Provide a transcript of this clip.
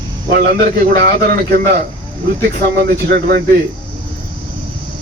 వాళ్ళందరికీ కూడా ఆదరణ కింద వృత్తికి సంబంధించినటువంటి.